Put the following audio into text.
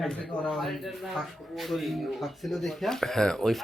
ওরা ওই ফাঁক ছিল দেখিয়া। হ্যাঁ, ওই।